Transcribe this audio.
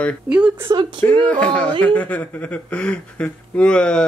You look so cute, Ollie. Whoa.